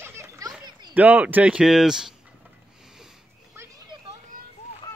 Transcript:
Don't take his.